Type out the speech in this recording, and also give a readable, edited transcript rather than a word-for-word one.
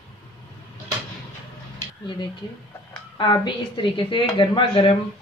ये देखिए, आप भी इस तरीके से गर्मा गर्म।